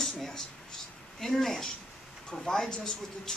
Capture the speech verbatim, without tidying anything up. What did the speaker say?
Toastmasters International provides us with the